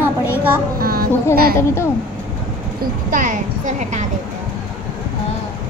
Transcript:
पड़ेगा। हाँ, सूखेगा तभी तो। सूखता है सर, हटा देते हैं। हाँ।